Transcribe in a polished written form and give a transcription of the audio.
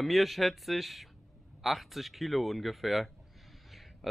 Mir schätze ich 80 Kilo ungefähr.